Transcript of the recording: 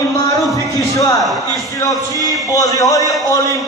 Маъруфи кишвар, иштирокчии бозиҳои.